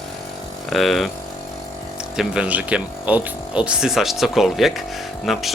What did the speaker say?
tym wężykiem odsysać cokolwiek. Na